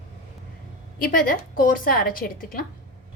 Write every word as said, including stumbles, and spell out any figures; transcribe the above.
இப்போ இதை கோர்ஸாக அரைச்சி எடுத்துக்கலாம்.